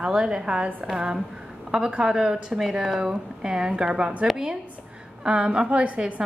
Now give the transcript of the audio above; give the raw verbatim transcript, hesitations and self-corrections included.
Salad. It has um, avocado, tomato, and garbanzo beans. Um, I'll probably save some.